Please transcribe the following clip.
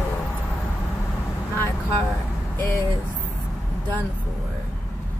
My car is done for.